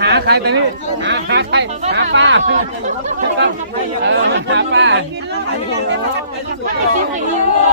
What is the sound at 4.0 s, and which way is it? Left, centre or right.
Speech, right.